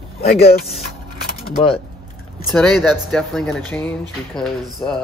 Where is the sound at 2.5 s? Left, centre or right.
Centre.